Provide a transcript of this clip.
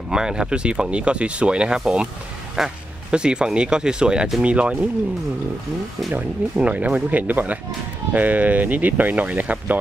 มากนะครับชุดสีฝั่งนี้ก็สวยๆนะครับผมอ่ะชุดสีฝั่งนี้ก็สวยๆอาจจะมีรอยนิด หน่อยนิดหน่อยนะไม่รู้เห็นหรือเปล่านะ นิดๆหน่อยๆนะครับ